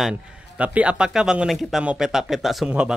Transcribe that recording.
Tapi apakah bangunan kita mau petak-petak semua?